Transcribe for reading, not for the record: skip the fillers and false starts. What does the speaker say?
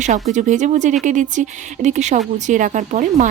সব কিছু ভেজে ভুজে রেখে দিচ্ছি। এদিকে সব গুছিয়ে রাখার পরে মা